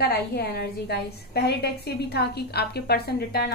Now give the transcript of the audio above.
आई है energy guys. पहले deck से भी था कि आपके पर्सन रिटर्न।